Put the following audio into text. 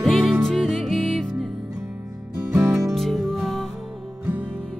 Late into the evening, to all.